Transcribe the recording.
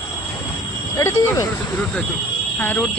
এটা দিয়ে যাবে? হ্যাঁ, রোড।